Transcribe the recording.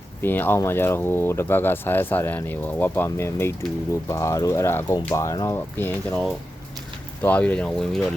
ပြီးရင်အောက်မှာကျတော့ဟိုတပတ်ကစာရွက်စာတမ်းတွေပေါ့ work permit မိတ္တူတို့ဘာတို့အဲ့ဒါအကုန်ပါတယ်နော်ပြီးရင်ကျွန်တော်သွားပြီးတော့ကျွန်တော်ဝင်ပြီးတော့။